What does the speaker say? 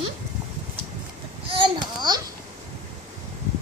เอิญหอม